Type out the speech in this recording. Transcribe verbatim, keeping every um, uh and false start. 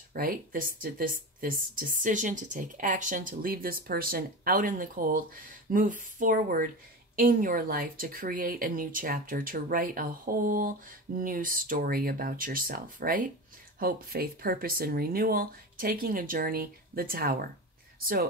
right? This, this, this decision to take action, to leave this person out in the cold, move forward in your life, to create a new chapter, to write a whole new story about yourself, right? Hope, faith, purpose, and renewal, taking a journey, the Tower. So